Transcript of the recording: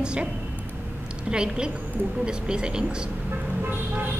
Step, right click, go to display settings.